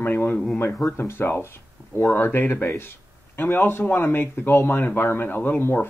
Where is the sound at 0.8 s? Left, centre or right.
Left.